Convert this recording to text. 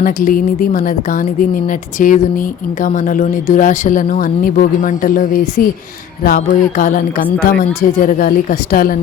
మనకు లేనిది, మనది కానిది, నిన్నటి చేదుని, ఇంకా మనలోని దురాశలను అన్ని భోగి మంటల్లో వేసి రాబోయే కాలానికి అంతా మంచి జరగాలి, కష్టాలన్నీ.